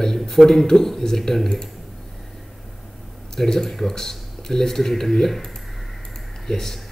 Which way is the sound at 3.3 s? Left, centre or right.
Centre.